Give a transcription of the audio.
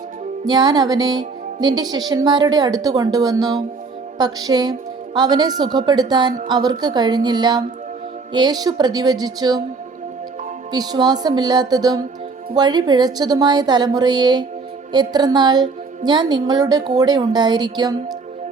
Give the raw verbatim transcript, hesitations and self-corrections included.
ഞാൻ അവനെ നിന്റെ ശിഷ്യന്മാരുടെ അടുത്ത് കൊണ്ടുവന്നു. പക്ഷേ അവനെ സുഖപ്പെടുത്താൻ അവർക്ക് കഴിഞ്ഞില്ല. യേശു പ്രതിവചിച്ചു, വിശ്വാസമില്ലാത്തതും വഴിപിഴച്ചതുമായ തലമുറയെ, എത്രനാൾ ഞാൻ നിങ്ങളുടെ കൂടെ ഉണ്ടായിരിക്കും?